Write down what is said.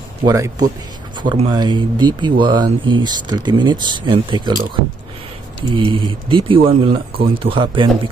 What I put for my DP1 is 30 minutes, and take a look. The DP1 will not going to happen.